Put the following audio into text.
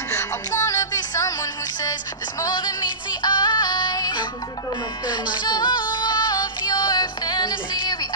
I wanna be someone who says there's more than meets the eye. Tapos ito, Master Show Muscle. off your fantasy.